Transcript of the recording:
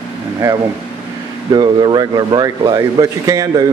and have them do the regular brake lathe. But you can do